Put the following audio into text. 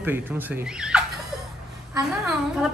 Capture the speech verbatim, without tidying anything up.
Peito, não sei. Ah, não. Fala.